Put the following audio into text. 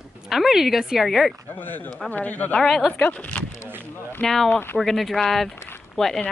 I'm ready to go see our yurt. I'm ready. All right, let's go. Now we're gonna drive, what, an